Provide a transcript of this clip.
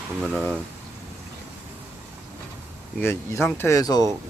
보면은 이게 이 상태에서.